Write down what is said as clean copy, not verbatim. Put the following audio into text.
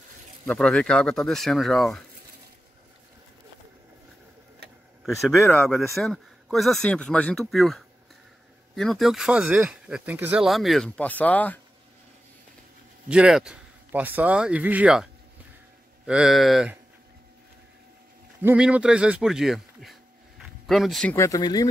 Dá pra ver que a água tá descendo já, ó. Perceberam a água descendo? Coisa simples, mas entupiu. E não tem o que fazer, tem que zelar mesmo, passar direto, passar e vigiar. No mínimo 3 vezes por dia. Cano de 50 mm.